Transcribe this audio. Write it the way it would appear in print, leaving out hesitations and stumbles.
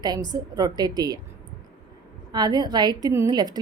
Times rotate ചെയ്യുക. ആദ്യം റൈറ്റിൽ നിന്ന് ലെഫ്റ്റിലോട്ട്.